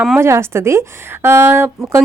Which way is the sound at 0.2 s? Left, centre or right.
Right.